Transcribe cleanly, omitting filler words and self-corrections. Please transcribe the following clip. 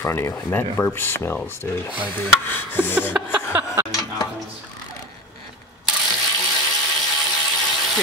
Front of you. And that burp smells, dude. I do. Apples.